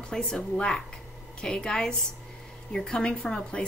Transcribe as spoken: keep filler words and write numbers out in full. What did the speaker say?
Place of lack. Okay, guys? You're coming from a place